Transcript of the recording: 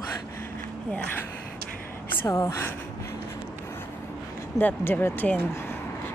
Yeah. So that the routine.